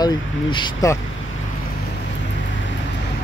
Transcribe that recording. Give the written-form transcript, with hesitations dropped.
Ništa.